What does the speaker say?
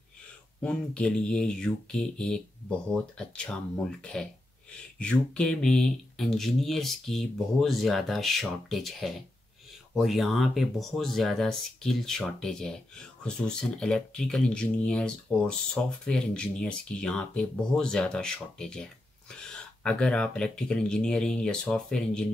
उनके लिए यूके एक बहुत अच्छा मुल्क है। यूके में इंजीनियर्स की बहुत ज़्यादा शॉर्टेज है और यहाँ पे बहुत ज़्यादा स्किल शॉर्टेज है। खुसूसन इलेक्ट्रिकल इंजीनियर्स और सॉफ्टवेयर इंजीनियर्स की यहाँ पे बहुत ज़्यादा शॉर्टेज है। अगर आप इलेक्ट्रिकल इंजीनियरिंग या सॉफ्टवेयर इंजीनियरिंग।